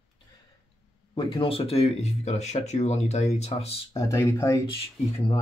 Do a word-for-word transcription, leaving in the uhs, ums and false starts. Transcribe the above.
What you can also do is if you've got a schedule on your daily task, uh, daily page, you can write